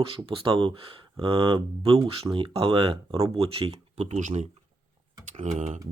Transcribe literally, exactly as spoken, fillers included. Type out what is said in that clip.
Поставив е, беушний, але робочий потужний е,